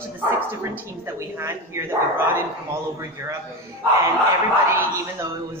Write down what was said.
To the 6 different teams that we had here that we brought in from all over Europe, and everybody, even though it was